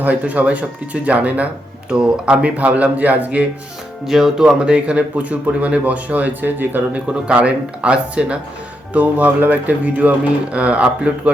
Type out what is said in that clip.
হয়তো সবাই সব কিছু জানে না। তো আমি ভাবলাম যে আজকে যেহেতু আমাদের এখানে প্রচুর পরিমাণে বর্ষা হয়েছে, যে কারণে কোনো কারেন্ট আসছে না, তো ভাবলাম একটা ভিডিও আমি আপলোড।